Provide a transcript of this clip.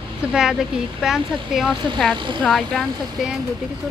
सफ़ेद अकीक पहन सकते हैं और सफ़ेद पुखराज पहन सकते हैं। अंगूठी की।